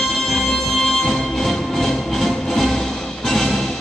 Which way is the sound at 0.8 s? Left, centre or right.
Centre.